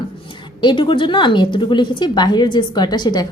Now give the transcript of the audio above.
এইটুকুর জন্য আমি এতটুকু লিখেছি, বাহিরের যে স্কোয়ারটা সেটা।